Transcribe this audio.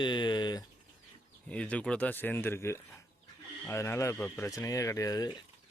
இது கூட தான் சேர்ந்துருக்கு. அதனால் இப்போ பிரச்சனையே கிடையாது.